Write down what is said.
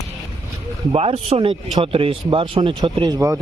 1236, 1236 ભાવ.